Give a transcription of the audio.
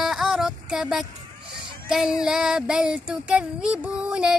ركبك. كلا بل تكذبون.